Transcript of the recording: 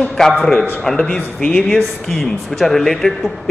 Coverage under these various schemes which are related to